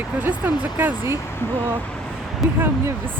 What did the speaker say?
Korzystam z okazji, bo Michał mnie